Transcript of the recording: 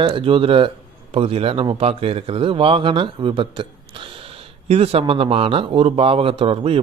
ஜோதிட பகுதியில் நம்ம பார்க்க இருக்கிறது வாகன விபத்து. இது சம்பந்தமான ஒரு பாவக தொடர்பு.